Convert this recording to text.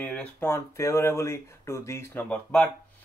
Respond favorably to these numbers. But